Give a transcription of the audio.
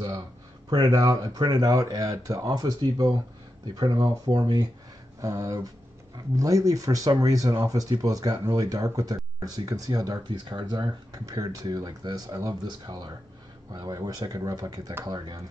Printed out. I printed out at Office Depot. They print them out for me. Lately, for some reason, Office Depot has gotten really dark with their cards. So you can see how dark these cards are compared to like this. I love this color. By the way, I wish I could replicate that color again.